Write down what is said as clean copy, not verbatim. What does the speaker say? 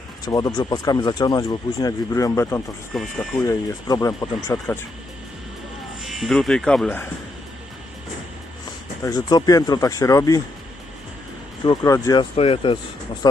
Trzeba dobrze paskami zaciągnąć, bo później jak wibrują beton, to wszystko wyskakuje i jest problem potem przetkać druty i kable. Także co piętro tak się robi. Tu akurat, gdzie ja stoję, to jest ostatnie.